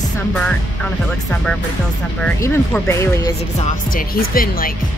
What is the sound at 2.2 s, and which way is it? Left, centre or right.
Speech, centre.